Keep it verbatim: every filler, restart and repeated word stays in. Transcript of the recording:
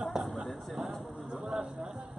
Hvordan ser hendes ud?